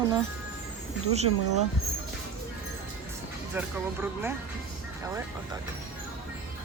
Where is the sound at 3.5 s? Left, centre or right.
Centre.